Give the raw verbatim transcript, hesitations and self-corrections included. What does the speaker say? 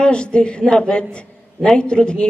Każdych, nawet najtrudniejszych.